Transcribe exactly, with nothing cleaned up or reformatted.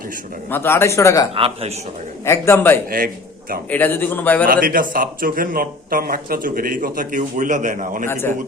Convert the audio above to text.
আঠাইশশো টাকা। মাত্র আঠাইশশো টাকা। আঠাইশশো টাকা। একদম ভাই? একদম। এটা যদি কোনো ভাই মাদিটা সাপ চোখের, নটটা মাকড়া চোখের, এই কথা কেউ বইলা দেয় না অনেকে। আচ্ছা। কবুতর।